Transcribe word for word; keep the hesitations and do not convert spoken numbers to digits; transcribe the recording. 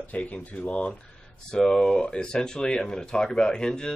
Taking too long. So essentially, I'm gonna talk about hinges.